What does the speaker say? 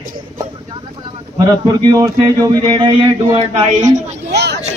भरतपुर की ओर से जो भी रेड है ये डू और डाई।